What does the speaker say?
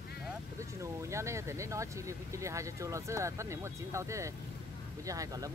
Kuv twb tsis nug nyab neb tias neb noj dab tsi li, kuv cia li hais tsuag tsuag los xwb, tab nim muaj txiv ntau thiab. Kuv cia hais kom lawv.